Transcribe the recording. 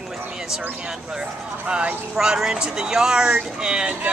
With me as her handler. I brought her into the yard and